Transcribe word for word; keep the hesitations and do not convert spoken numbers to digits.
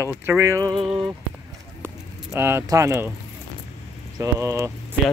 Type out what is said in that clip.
Trail uh, Tunnel. So, yeah.